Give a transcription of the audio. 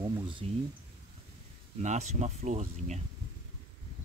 Gomozinho, nasce uma florzinha.